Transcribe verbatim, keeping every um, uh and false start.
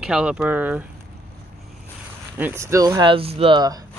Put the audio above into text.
Caliper. And it still has the